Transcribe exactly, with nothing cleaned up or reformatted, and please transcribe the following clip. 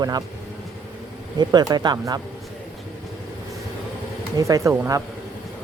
นะครับ นี่เปิดไฟต่ำนะครับ นี่ไฟสูงนะครับ